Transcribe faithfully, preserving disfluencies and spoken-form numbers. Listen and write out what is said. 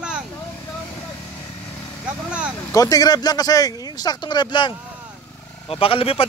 Lang. Gapang lang. Konting rev lang kasi, yung saktong rev lang. O baka lumipad.